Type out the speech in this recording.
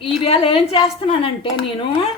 ఈవేళ ఏం చేస్తున్నానంటే నేను